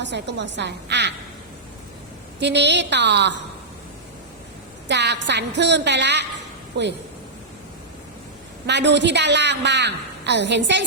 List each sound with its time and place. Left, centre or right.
0.0 s a woman's voice: right
2.4 s a woman's voice: right
4.9 s a woman's voice: right
8.6 s a woman's voice: right